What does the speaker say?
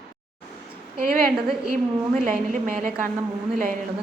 ഇനി വേണ്ടത് ഈ 3 ലൈനിൽ മേലെ കാണുന്ന 3 ലൈനിലൊന്ന്.